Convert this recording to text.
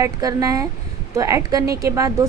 Add करना है। तो ऐड करने के बाद 2